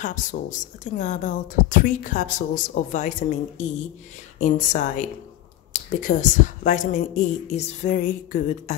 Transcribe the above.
Capsules, I think about 3 capsules of vitamin E inside, because vitamin E is very good.